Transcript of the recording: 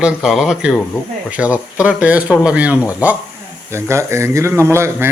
കളറൊക്കെ ഉള്ളൂ, പക്ഷെ അതത്ര ടേസ്റ്റുള്ള മീനൊന്നുമല്ല. എങ്കിലും നമ്മളെ.